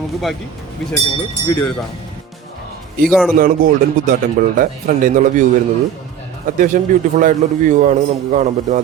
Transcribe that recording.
നമുക്ക് ബാക്കി വിശേഷങ്ങൾ വീഡിയോയിൽ കാണാം. ഈ കാണുന്നതാണ് ഗോൾഡൻ ബുദ്ധ ടെമ്പിളിന്റെ ഫ്രണ്ടിൽ നിന്നുള്ള വ്യൂ വരുന്നത്. അത്യാവശ്യം ബ്യൂട്ടിഫുൾ ആയിട്ടുള്ളൊരു വ്യൂ ആണ് നമുക്ക് കാണാൻ പറ്റുന്നത്.